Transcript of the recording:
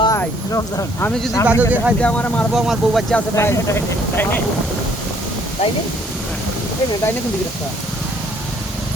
ভাই, আমি যদি বাঘকে খাইতে আমার মারবো, আমার বউ বাচ্চা আছে ভাই। তাই নেই? এই না, ডাইনে কোন দিকে রাস্তা?